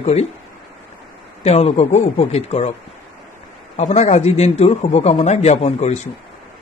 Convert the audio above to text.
কৰি তেওঁলোককো উপকৃত কৰক। আপোনাক আজিৰ দিনটোৰ শুভকামনা জ্ঞাপন কৰিছোঁ।